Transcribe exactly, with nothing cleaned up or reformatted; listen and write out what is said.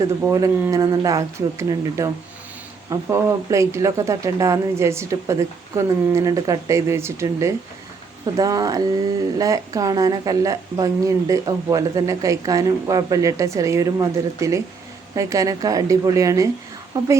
ഇതുപോലെ ഇങ്ങനെ ഒന്നുണ്ട് ആക്കി വെക്കുന്നുണ്ട് കേട്ടോ. അപ്പോൾ പ്ലേറ്റിലൊക്കെ തട്ടണ്ടാന്ന് വിചാരിച്ചിട്ട് പതുക്കെ ഒന്ന് ഇങ്ങനെ കട്ട് ചെയ്ത് വെച്ചിട്ടുണ്ട്. അപ്പോൾ ഇതാ നല്ല കാണാനൊക്കെ നല്ല ഭംഗിയുണ്ട്. അതുപോലെ തന്നെ കഴിക്കാനും കുഴപ്പമില്ല കേട്ടോ. ചെറിയൊരു മധുരത്തിൽ കഴിക്കാനൊക്കെ അടിപൊളിയാണ്. അപ്പോൾ.